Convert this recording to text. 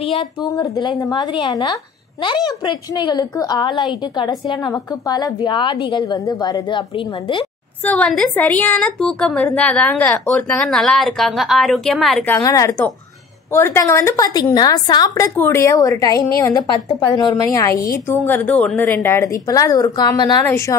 சரியாக தூங்குறதுல இந்த மாதிரியான நிறைய பிரச்சனைகளுக்கு ஆளாயிட்டு கடைசியில் நமக்கு பல வியாதிகள் வந்து வருது அப்படின்னு வந்து. ஸோ வந்து சரியான தூக்கம் இருந்தால் தாங்க ஒருத்தங்க நல்லா இருக்காங்க, ஆரோக்கியமாக இருக்காங்கன்னு அர்த்தம். ஒருத்தங்க வந்து பார்த்திங்கன்னா சாப்பிடக்கூடிய ஒரு டைமே வந்து 10-11 மணி ஆகி தூங்குறது 1-2 ஆகிடுது. இப்போல்லாம் அது ஒரு காமனான விஷயம்.